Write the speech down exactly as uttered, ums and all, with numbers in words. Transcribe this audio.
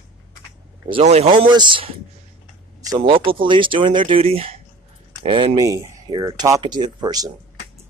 There's only homeless, some local police doing their duty, and me, your talkative person.